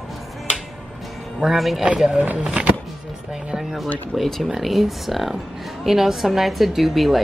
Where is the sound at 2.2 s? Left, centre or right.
Right.